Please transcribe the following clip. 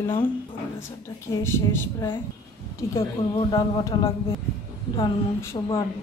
দিলাম। আচারটা খেয়ে শেষ প্রায়। টিকা করব, ডাল বাটা লাগবে, ডাল মাংস বাটবো।